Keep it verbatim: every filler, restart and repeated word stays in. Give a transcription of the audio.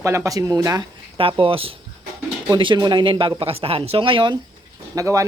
Palampasin muna. Tapos, kondisyon muna inahin bago pakastahan. So ngayon, nagawa.